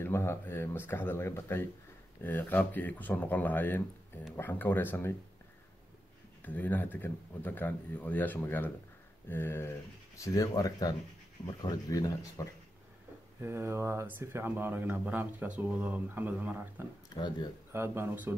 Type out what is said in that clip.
Ilmaha maskaxda laga dhaqay qaabkii ay kusoo noqon lahaayeen, waxaan ka wareysanay dadweynaha degan wadankan iyo odayaasha magaalada. Sidee u aragtaan marka hore dadweynaha isbar? Waa si fiican baan aragnaa barnaamijkaas uu wado Maxamed Cumar Carte. Aada iyo aad. Aad baan usoo.